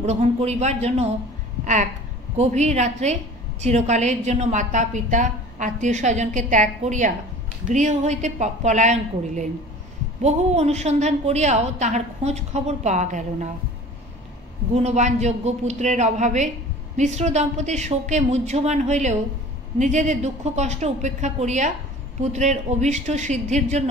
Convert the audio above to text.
গ্রহণ করিবার জন্য এক গভীর রাত্রে চিরকালের জন্য মাতা পিতা আত্মীয় স্বজনকে ত্যাগ করিয়া গৃহ হইতে পলায়ন করিলেন। বহু অনুসন্ধান করিয়াও তাহার খোঁজ খবর পাওয়া গেল না। গুণবান যোগ্য পুত্রের অভাবে মিশ্র দম্পতি শোকে মুহ্যমান হইলেও নিজেদের দুঃখ কষ্ট উপেক্ষা করিয়া পুত্রের অভীষ্ট সিদ্ধির জন্য।